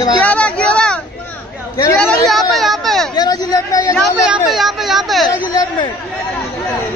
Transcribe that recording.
कियारा, कियारा, कियारा जी यहाँ पे, यहाँ पे। कियारा जी लेफ्ट में, यहाँ पे, यहाँ पे, यहाँ पे, यहाँ पे। कियारा जी लेफ्ट में।